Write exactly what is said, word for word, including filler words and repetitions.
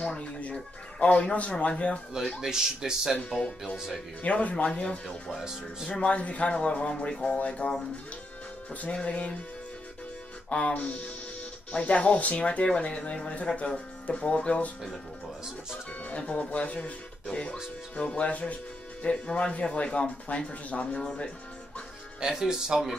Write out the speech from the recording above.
Want to use your. Oh, you know what this reminds me of? Like they sh they send bullet bills at you. You know what this reminds me of? Bill blasters. This reminds me kind of of um, what do you call it? Like um, what's the name of the game? Um, like that whole scene right there when they when they, when they took out the the bullet bills and the bill blasters too. And bullet blasters. Bill yeah. blasters. Bill blasters. It reminds me of like um Plants versus. Zombies a little bit. Anthony's telling me.